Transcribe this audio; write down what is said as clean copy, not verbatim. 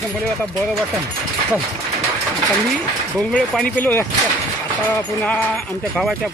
मला आता बरं वाटतं. चल, आता मी दोन वेळे पाणी पिलो रस्त्यात. आता पुन्हा आमच्या गावाच्या.